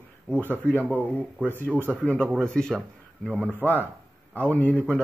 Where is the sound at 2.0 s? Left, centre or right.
Centre.